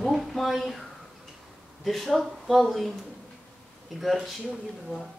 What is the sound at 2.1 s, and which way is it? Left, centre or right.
Speech, centre.